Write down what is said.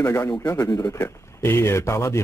Ne gagnent aucun revenu de retraite. Et parlant des